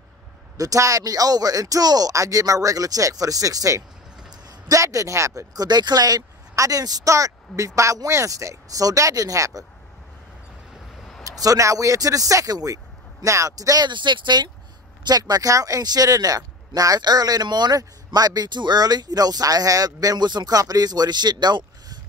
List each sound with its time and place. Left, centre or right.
0.6 s speech: right
5.5 s speech: right
11.2 s speech: right
15.0 s speech: right
17.7 s speech: right